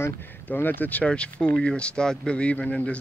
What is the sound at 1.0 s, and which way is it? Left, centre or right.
Speech, left.